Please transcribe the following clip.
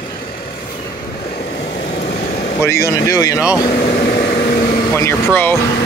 What are you gonna do, you know? When you're pro.